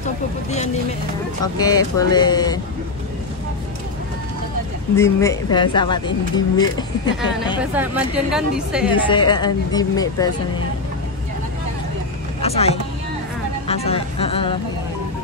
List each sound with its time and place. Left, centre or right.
0.0 s speech: centre
4.9 s speech: centre
7.7 s a woman's voice: centre
8.9 s speech: centre
12.4 s speech: centre